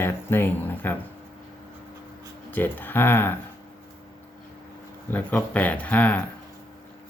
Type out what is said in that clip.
81นะครับ 75 แล้วก็ 85